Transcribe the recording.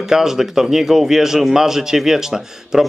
Każdy, kto w Niego uwierzył, ma życie wieczne.